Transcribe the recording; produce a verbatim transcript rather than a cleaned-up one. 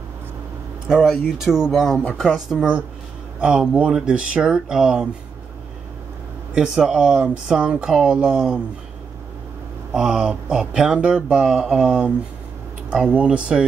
All right, YouTube, um, a customer um, wanted this shirt. Um, it's a um, song called um, uh, uh, Panda by, um, I want to say,